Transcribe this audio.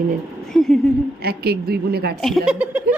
এক কেক দুই বোনে কাটছিলাম।